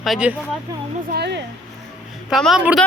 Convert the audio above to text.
Hadi. Abla varken olmaz abi. Tamam, burada.